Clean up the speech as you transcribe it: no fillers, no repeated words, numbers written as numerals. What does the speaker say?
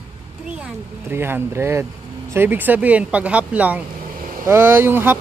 300. 300. So ibig sabihin, pag half lang, yung half.